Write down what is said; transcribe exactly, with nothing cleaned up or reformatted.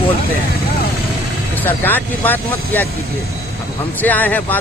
बोलते हैं कि सरकार की बात मत किया कीजिए। अब हमसे आए हैं बात।